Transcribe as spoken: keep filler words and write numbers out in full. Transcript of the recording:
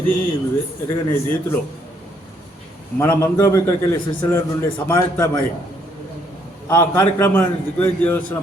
ఇది ఎరగని రీతిలో మనమందరం ఇక్కడికి వెళ్ళి సిరిసిల్ల నుండి సమాయత్తమై ఆ కార్యక్రమాన్ని దిగ్విజయం చేయాల్సిన.